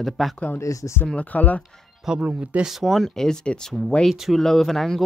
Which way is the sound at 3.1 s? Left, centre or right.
Centre.